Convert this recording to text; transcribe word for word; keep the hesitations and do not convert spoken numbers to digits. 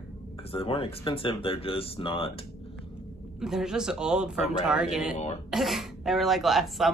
Because they weren't expensive, they're just not. They're just old from Target. Anymore. They were like last summer.